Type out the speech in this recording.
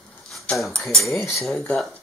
Okay, so we got